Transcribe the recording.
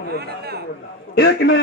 एक नया।